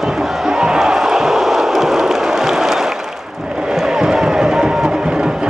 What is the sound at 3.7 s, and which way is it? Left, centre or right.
Music, centre.